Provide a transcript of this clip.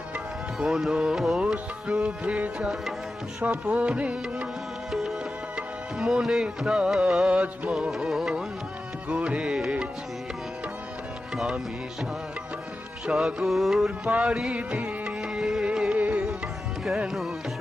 কোনো অশ্রু ভেজা স্বপনে মনে তাজমহল গড়েছি আমি সাত সাগর পাড়ি দিয়ে কেন।